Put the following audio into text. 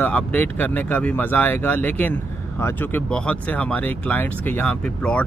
Update करने का भी मज़ा आएगा। लेकिन चूँकि बहुत से हमारे क्लाइंट्स के यहाँ पे प्लॉट।